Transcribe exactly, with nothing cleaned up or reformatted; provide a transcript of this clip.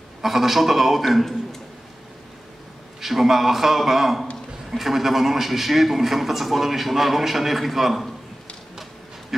החדשות הרעות הן שבמערכה הבאה, מלחמת לבנון השלישית או מלחמת הצפון הראשונה, לא משנה איך נקרא לה.